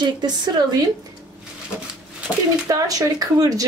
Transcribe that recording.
Öncelikle sıralayayım. Bir miktar şöyle kıvırcık.